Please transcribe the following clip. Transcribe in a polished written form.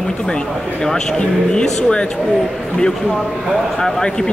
Muito bem. Eu acho que nisso é tipo meio que a equipe.